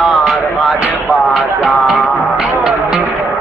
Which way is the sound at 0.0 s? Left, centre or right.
Centre.